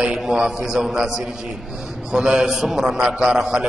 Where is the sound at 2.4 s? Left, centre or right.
Centre.